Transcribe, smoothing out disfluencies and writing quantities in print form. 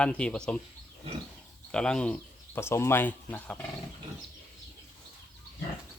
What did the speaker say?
นธุ์ที่ผสม กำลังผสมใหม่นะครับ